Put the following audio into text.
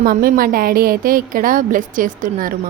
Mummy మా daddy అయితే ఇక్కడ బ్లెస్ చేస్తున్నారు.